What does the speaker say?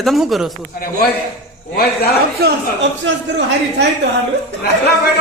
તમે શું કરો છો? અફસોસ અફસોસ કરું, હારી થાય તો હારું.